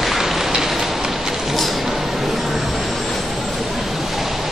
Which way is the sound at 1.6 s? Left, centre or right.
Centre.